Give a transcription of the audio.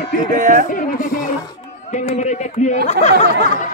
ठीक है।